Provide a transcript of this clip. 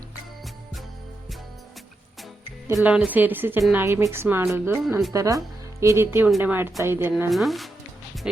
ಎಲ್ಲವನ್ನು ಸೇರಿಸಿ ಚೆನ್ನಾಗಿ ಮಿಕ್ಸ್ ಮಾಡೋದು. ನಂತರ ಈ ರೀತಿ ಉಂಡೆ ಮಾಡ್ತಾ ಇದ್ದೇನೆ ನಾನು.